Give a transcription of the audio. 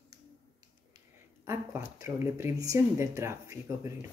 A4 le previsioni del traffico per il